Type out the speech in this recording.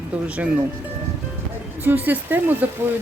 Довжину. Цю систему.